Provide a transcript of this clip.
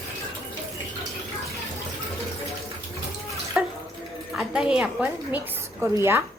आता हे आपण मिक्स करूया.